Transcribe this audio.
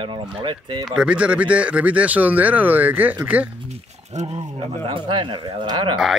No los moleste. Repite, repite, repite eso, ¿dónde era? ¿Lo de qué? ¿El qué? La matanza en el Real de la Jara.